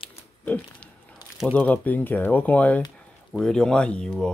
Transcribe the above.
我都共冰起来，我看彼有个龙仔鱼有无？